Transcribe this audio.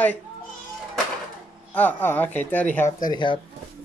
Okay, daddy help, daddy help.